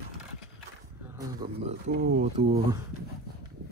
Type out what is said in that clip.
Saadaanko me tuo.